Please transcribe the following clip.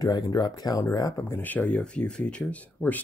Drag and drop calendar app. I'm going to show you a few features. We're